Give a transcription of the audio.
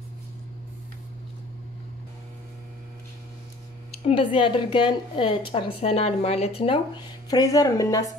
እንደዚህ አድርገን ጨርሰናል ማለት ነው። Freezer.